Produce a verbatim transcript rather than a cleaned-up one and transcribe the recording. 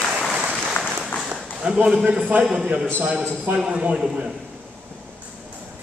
I'm going to pick a fight with the other side. It's a fight we're going to win.